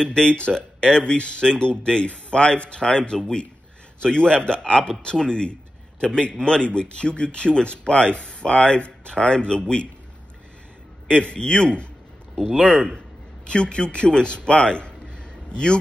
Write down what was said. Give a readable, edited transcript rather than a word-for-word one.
Dates are every single day, 5 times a week. So you have the opportunity to make money with QQQ and SPY 5 times a week. If you learn QQQ and SPY, you